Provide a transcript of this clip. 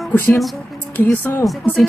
curtindo, que isso incentiva.